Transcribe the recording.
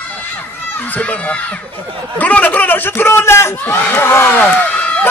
قولوا له، قولوا له، وش تقولون له؟